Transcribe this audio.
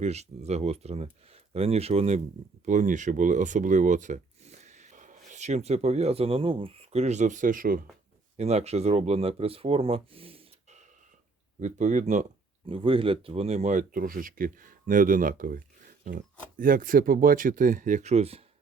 Більш загострене. Раніше вони плавніші були, особливо оце. З чим це пов'язано? Ну, скоріш за все, що інакше зроблена прес-форма. Відповідно, вигляд вони мають трошечки неодинаковий. Як це побачити, якщо